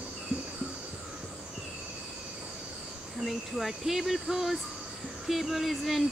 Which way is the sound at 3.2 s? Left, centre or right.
Centre.